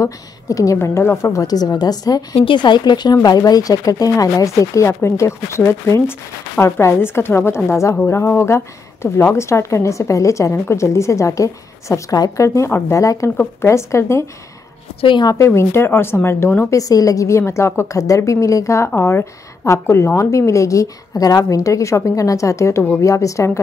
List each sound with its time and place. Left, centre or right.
0.0 s a woman's voice: left
2.4 s a woman's voice: left
12.4 s a woman's voice: left
15.0 s a woman's voice: left
15.3 s a woman's voice: left
16.7 s a woman's voice: left